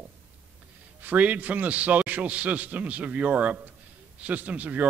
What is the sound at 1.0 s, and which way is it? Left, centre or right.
A man's voice, right.